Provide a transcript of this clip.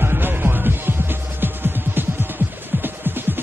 Another one.